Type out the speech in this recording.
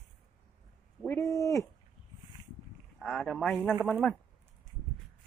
Widih, ada mainan teman-teman.